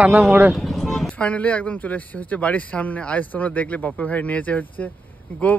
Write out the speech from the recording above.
মোড়ে। ফাইনালি একদম চলে এসেছি হচ্ছে বাড়ির সামনে। আজ তোমরা দেখলে বাপু ভাই নিয়েছে হচ্ছে গো।